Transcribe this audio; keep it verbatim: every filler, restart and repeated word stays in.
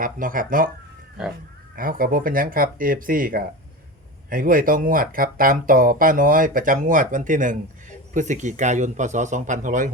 ครับเนาะครับเนาะ ครับ เอากับโบเป็นหยังครับ เอฟ ซี ก็ ให้รวยต้องงวดครับ ตามต่อป้าน้อยประจำงวดวันที่หนึ่งพฤศจิกายนพศสองพันห้าร้อย